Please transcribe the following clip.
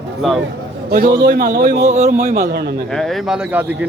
লাউ। ওই যে ওই মাল, ওই মাল ধরনের নাকি? হ্যাঁ, এই মালে গাদি।